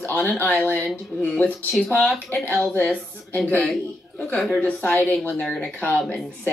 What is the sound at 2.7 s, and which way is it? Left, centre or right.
Speech, left.